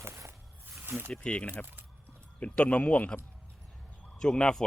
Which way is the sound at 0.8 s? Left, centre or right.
Right.